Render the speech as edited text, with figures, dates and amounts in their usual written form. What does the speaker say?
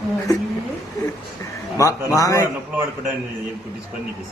మామయ్య. నొప్పులు పడుకుంటా ఏం కుట్టించుకొని నీకు.